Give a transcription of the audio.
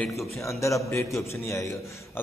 के ऑप्शन, अंदर अपडेट के ऑप्शन ही आएगा।